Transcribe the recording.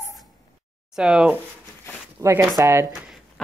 So, like I said,